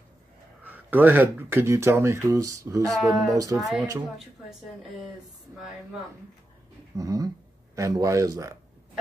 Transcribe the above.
Go ahead. Could you tell me who's been the most influential? My influential person is my mom. Mm-hmm. And why is that?